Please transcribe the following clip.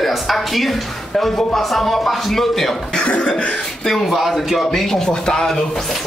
Aqui é onde eu vou passar a maior parte do meu tempo. Tem um vaso aqui, ó, bem confortável.